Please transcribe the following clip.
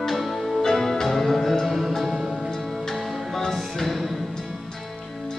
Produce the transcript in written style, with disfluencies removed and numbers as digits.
Pardon my sin.